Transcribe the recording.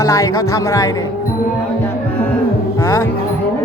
อะไรเขาทำอะไรเนี่ย ฮะ